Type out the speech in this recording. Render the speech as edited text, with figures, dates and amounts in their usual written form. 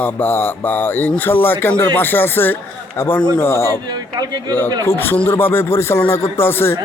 বা ইনশাল্লাহ কেন্দ্রের পাশে আছে এবং খুব সুন্দরভাবে পরিচালনা করতে আছে।